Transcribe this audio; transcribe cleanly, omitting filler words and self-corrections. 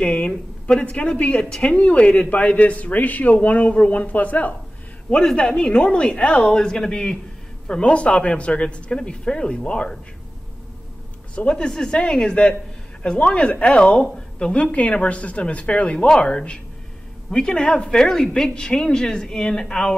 Gain, but it's going to be attenuated by this ratio 1 over 1 plus L. What does that mean? Normally L is going to be, for most op-amp circuits, it's going to be fairly large. So what this is saying is that as long as L, the loop gain of our system, is fairly large, we can have fairly big changes in